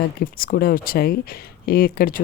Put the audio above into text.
Gifts కూడా వచ్చాయి. ఇక్కడ.